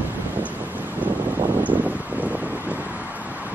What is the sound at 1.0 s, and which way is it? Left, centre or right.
Vehicle, right.